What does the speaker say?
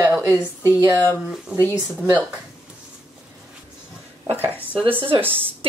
Is the use of the milk. Okay, so this is our